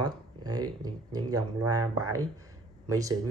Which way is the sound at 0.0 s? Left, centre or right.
Centre.